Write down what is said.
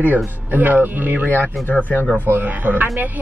Videos and me reacting to her fangirl photos. I met him.